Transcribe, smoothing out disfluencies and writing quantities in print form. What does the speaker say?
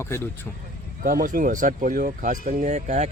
ખેડૂત છું. કમોસમી વરસાદ પડ્યો, ખાસ કરીને કયા?